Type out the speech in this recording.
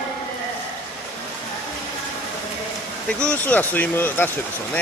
で、偶数はスイムダッシュですよね。